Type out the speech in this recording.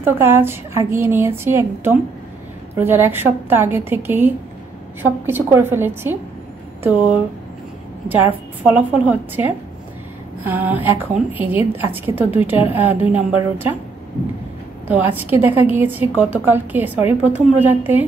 তো কাজ আগিয়ে নিয়েছি একদম রোজার এক সপ্তাহ আগে থেকেই সব কিছু করে ফেলেছি। তো যার ফলাফল হচ্ছে এখন এই যে আজকে তো 2 নম্বর রোজা। তো আজকে দেখা গিয়েছে গতকালকে, সরি, প্রথম রোজাতে।